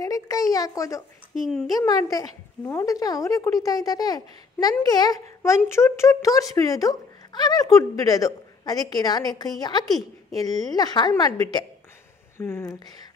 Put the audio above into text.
ಕೈ ಹಾಕೋದು. ಹಿಂಗೆ ಮಾಡಿದೆ. ನೋಡಿದ್ರೆ ಅವರೇ ಕುಡಿತಾ ಇದ್ದಾರೆ. ನನಗೆ ಒಂದು ಚೂರು ಚೂರು ತೋರಿಸ್ಬಿಡೋದು, ಆಮೇಲೆ ಕುಡ್ಬಿಡೋದು. ಅದಕ್ಕೆ ನಾನೇ ಕೈ ಹಾಕಿ ಎಲ್ಲ ಹಾಳು ಮಾಡಿಬಿಟ್ಟೆ.